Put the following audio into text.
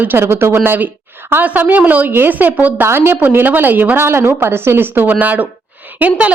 జరుగుతూ ఉన్నవి. ఆ సమయంలో యోసేపు ధాన్యపు నిలవల వివరాలను పరిశీలిస్తూ ఉన్నాడు. ఇంతలో